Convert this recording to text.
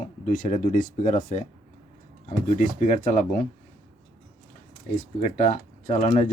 দুই সাইডে দুটি স্পিকার আছে, আমি দুটি স্পিকার চালাবো। এই স্পিকারটা চালানোর।